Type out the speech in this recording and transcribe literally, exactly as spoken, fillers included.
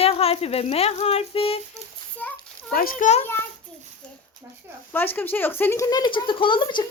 Harfi ve M harfi. Başka? Başka yok. Başka bir şey yok. Seninki neyle çıktı? Kolalı mı çıktı?